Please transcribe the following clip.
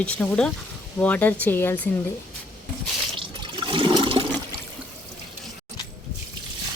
వచ్చినా కూడా వాటర్ చేయాల్సిందే.